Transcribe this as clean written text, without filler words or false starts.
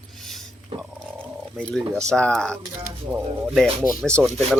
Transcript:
อ๋อ ไม่เหลือซาก โอ้ แดกหมดไม่สนเป็นอะไร